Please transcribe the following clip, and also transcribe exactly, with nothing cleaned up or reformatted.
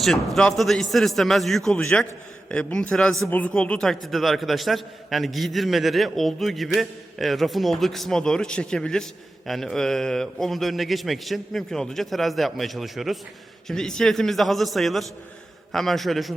İçin rafta da ister istemez yük olacak. E, bunun terazisi bozuk olduğu takdirde de arkadaşlar, yani giydirmeleri olduğu gibi e, rafın olduğu kısma doğru çekebilir. Yani e, onun da önüne geçmek için mümkün olduğunca terazide yapmaya çalışıyoruz. Şimdi iskeletimiz de hazır sayılır. Hemen şöyle şunu